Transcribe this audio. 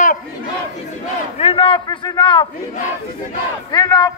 Enough is enough. Enough is enough. Enough.